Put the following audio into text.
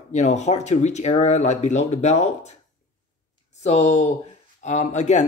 You know, hard to reach area like below the belt. So again,